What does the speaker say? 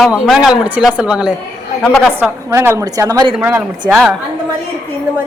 ஆமாம், முழங்கால் முடிச்சுலாம் சொல்லுவாங்களே, ரொம்ப கஷ்டம் முழங்கால் முடிச்சு. அந்த மாதிரி இது முழங்கால் முடிச்சியா? அந்த மாதிரி இருக்கு, இந்த மாதிரி.